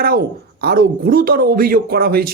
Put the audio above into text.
আরও গুরুতর অভিযোগ করা হয়েছে।